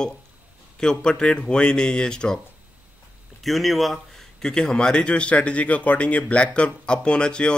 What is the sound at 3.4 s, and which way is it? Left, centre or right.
A man's voice, centre.